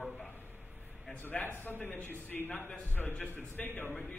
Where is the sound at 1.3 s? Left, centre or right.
Left.